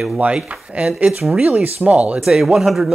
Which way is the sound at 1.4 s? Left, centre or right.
Right.